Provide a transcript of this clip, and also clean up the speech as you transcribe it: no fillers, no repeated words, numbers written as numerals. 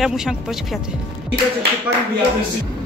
Ja musiałam kupować kwiaty. Widać, jak się pali.